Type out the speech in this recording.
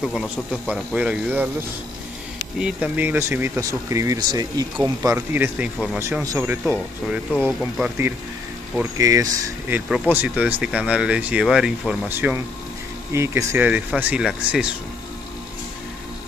Con nosotros para poder ayudarlos. Y también les invito a suscribirse y compartir esta información, sobre todo compartir, porque es el propósito de este canal, es llevar información y que sea de fácil acceso.